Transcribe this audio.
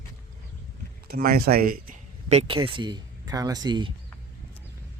ทำไมใส่เป๊กแค่สี่ข้างละสี่